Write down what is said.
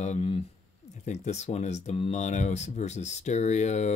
I think this one is the mono versus stereo.